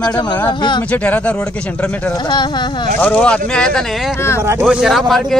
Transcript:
Madam, बीच में से ठहरा था, रोड के सेंटर में ठहरा था और वो आदमी आया था नहीं, वो शराब मार के।